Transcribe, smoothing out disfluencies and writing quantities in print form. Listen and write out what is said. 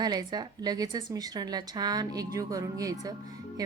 घालायचा. लगेचच मिश्रणला छान एकजीव करून घ्यायचं. हे.